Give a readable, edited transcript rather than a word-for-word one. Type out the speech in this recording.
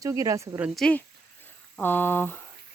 쪽이라서 그런지.